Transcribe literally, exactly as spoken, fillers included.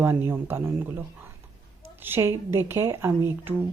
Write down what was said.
নিয়মকানুনগুলো। সেই দেখে আমি একটু।